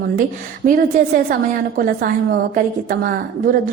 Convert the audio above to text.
ఉంది. మీరు చేసే సమయానుకూల సహాయం ఒకరికి తమ.